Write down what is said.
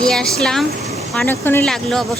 আসলাম, অনেকক্ষণই লাগলো অবশ্য।